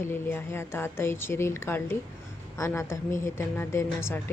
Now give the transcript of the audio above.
झालेली आहे. आता आताईची रील काढली आणि आता मी हे त्यांना देण्यासाठी.